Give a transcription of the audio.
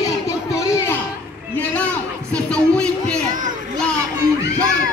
Doctoria era să se uite la un șarpe.